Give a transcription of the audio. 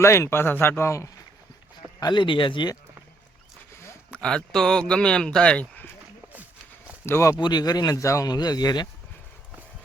લઈને પાછા છાંટવા હાલી રહ્યા છીએ. આજ તો ગમે એમ થાય, દવા પૂરી કરીને જ જવાનું છે ઘેરે.